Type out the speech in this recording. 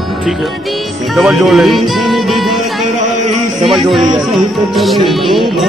ठीक है, डबल जोड़ लेंगे, डबल जोड़ लीजिए।